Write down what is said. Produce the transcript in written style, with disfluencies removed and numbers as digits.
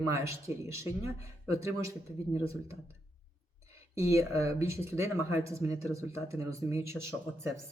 Приймаєш ті рішення і отримуєш відповідні результати. І більшість людей намагаються змінити результати, не розуміючи, що оце все.